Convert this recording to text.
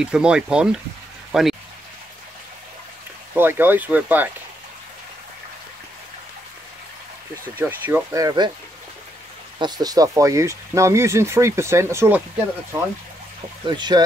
For my pond, I need. Right guys, we're back. Just adjust you up there a bit. That's the stuff I use. Now I'm using 3%, that's all I could get at the time, which